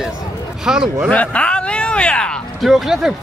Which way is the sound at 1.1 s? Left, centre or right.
Centre.